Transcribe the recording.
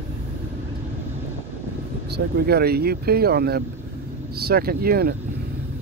Looks like we got a UP on the second unit.